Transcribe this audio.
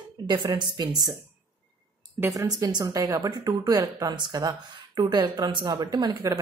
Different spins. Different spins ఉంటాయి కాబట్టి 2 2 electrons కదా, 2 2 ఎలక్ట్రాన్స్ కాబట్టి మనకి ఇక్కడ.